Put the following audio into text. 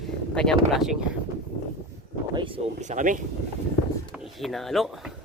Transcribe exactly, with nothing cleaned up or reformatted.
Kanyang flashing. Okay, so umpisa kami. Hinalo.